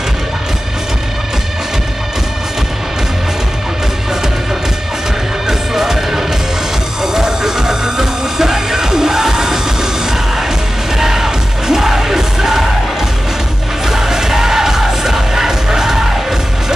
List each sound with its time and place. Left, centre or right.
5.5 s music: centre
11.0 s music: centre
13.8 s music: centre